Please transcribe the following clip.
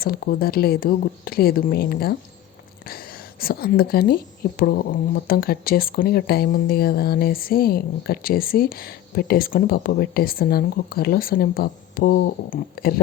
అసలు కుదరలేదు, గుర్తులేదు మెయిన్గా. సో అందుకని ఇప్పుడు మొత్తం కట్ చేసుకొని ఇక టైం ఉంది కదా అనేసి కట్ చేసి పెట్టేసుకొని పప్పు పెట్టేస్తున్నాను కుక్కర్లో. సో నేను పప్పు ఎర్ర.